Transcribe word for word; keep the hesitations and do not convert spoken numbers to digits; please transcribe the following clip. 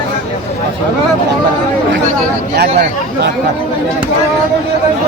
একবার।